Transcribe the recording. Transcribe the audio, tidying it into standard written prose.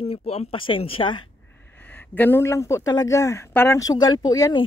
Niyo po ang pasensya. Ganun lang po talaga. Parang sugal po yan eh.